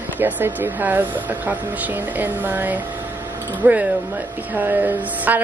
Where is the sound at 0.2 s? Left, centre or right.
Right.